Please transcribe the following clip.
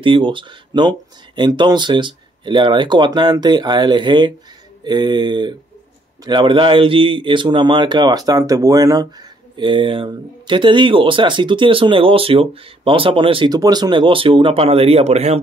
¿No? Entonces, le agradezco bastante a LG. La verdad, LG es una marca bastante buena. ¿Qué te digo? O sea, si tú tienes un negocio, vamos a poner, si tú pones un negocio, una panadería, por ejemplo,